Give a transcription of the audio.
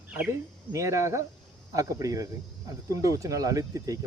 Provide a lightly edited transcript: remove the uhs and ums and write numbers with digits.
அது நேராக ஆக்கப்படுகிறது. அந்த துண்டை வச்சு நல்லா அழுத்தி தேய்க்க.